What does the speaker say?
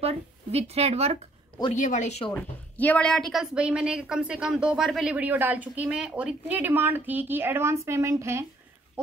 पर with thread work और ये वाले शॉल, ये वाले आर्टिकल्स भाई मैंने कम से कम 2 बार पहले वीडियो डाल चुकी मैं, और इतनी डिमांड थी कि एडवांस पेमेंट है।